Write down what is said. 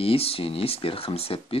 Sinus ديال 5 pi.